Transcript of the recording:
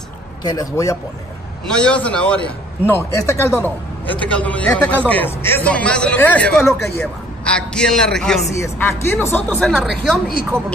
Que les voy a poner. ¿No lleva zanahoria? No, este caldo no. Este caldo no lleva. Este caldo no. Esto nomás es lo que lleva. Esto es lo que lleva. Aquí en la región. Así es. Aquí nosotros en la región y como